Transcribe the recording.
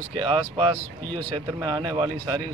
उसके आसपास पीओ क्षेत्र में आने वाली सारी।